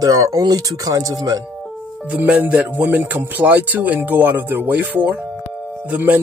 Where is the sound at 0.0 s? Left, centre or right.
Right.